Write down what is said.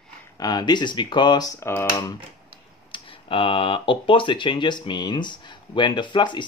This is because oppose the changes means when the flux is